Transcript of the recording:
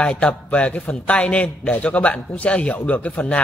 Bài tập về cái phần tay lên để cho các bạn cũng sẽ hiểu được cái phần nào.